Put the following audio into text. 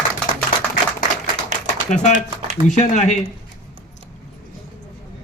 तसाच उशन आहे.